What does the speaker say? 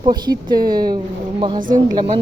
Похід в магазин для мене.